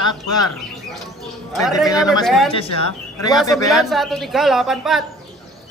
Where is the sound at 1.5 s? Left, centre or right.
Centre.